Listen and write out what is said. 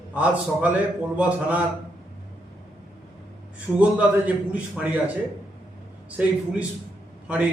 আজ সকালে পোলবা থানার সুগন্ধাতে যে পুলিশ ফাঁড়ি আছে, সেই পুলিশ ফাঁড়ির